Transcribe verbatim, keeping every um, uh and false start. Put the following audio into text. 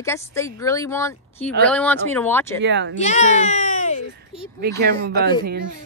I guess they really want, he really wants uh, me to watch it. Yeah, me Yay! Too. Be careful about okay. his hands.